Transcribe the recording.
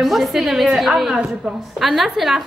Moi, c'est Anna, je pense. Anna, c'est la